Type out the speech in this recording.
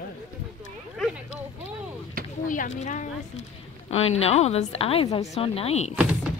I know, those eyes are so nice.